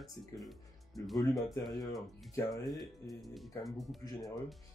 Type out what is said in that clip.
C'est que le volume intérieur du carré est quand même beaucoup plus généreux.